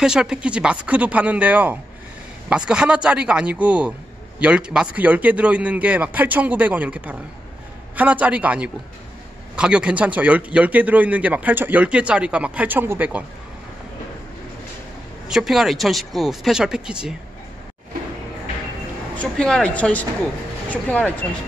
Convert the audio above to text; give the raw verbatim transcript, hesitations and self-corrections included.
스페셜 패키지 마스크도 파는데요. 마스크 하나짜리가 아니고 열, 마스크 열 개 들어있는 게 막 팔천구백 원 이렇게 팔아요. 하나짜리가 아니고. 가격 괜찮죠? 열, 열 개 들어있는 게 막 팔천, 열 개짜리가 막 팔천구백 원. 쇼핑하라 이천십구 스페셜 패키지. 쇼핑하라 이천십구. 쇼핑하라 이천십구.